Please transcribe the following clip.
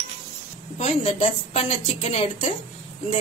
இப்போ இந்த டஸ்ட் பண்ண சிக்கனை எடுத்து இந்த